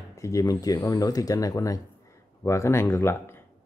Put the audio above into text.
Thì gì mình chuyển qua mình nối từ chân này qua này và cái này ngược lại.